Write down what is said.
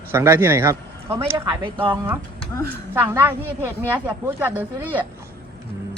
สั่งได้ที่ไหนครับ เขาไม่ได้ขายใบตองเนาะ สั่งได้ที่เพจเมียเสียปุ๊จวดเดอะซีรีส์ อืม